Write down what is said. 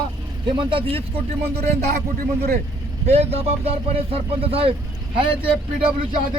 हे म्हणतात 20 कोटी मंजूर आहे, 10 कोटी मंजूर आहे. बेजबाबदारपणे सरपंच साहेब, हे जे PWचे.